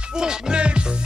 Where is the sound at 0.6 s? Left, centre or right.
Right.